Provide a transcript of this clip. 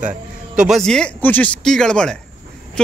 है। तो बस ये कुछ इसकी गड़बड़ है।